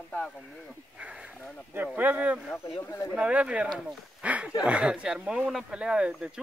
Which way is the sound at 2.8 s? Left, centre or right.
Left.